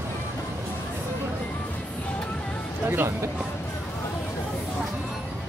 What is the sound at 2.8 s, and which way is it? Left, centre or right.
Speech, right.